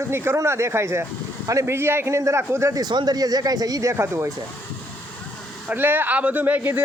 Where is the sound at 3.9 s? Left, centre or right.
Right.